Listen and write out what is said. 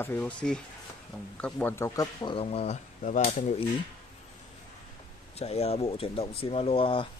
Feroci, dòng carbon cao cấp của dòng Java thương hiệu Ý. Chạy bộ chuyển động Shimano.